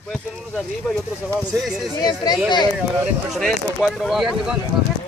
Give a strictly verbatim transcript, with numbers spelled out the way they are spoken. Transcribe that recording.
Puede ser unos arriba y otros abajo. Sí, sí, sí, enfrente. Tres o cuatro abajo.